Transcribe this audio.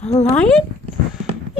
A lion?